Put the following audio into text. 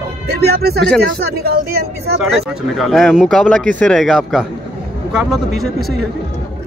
फिर भी आपने 4.5 निकाल दिया एमपी साहब। 5.5 निकाल। मुकाबला किससे रहेगा आपका? मुकाबला तो बीजेपी से ही है जी।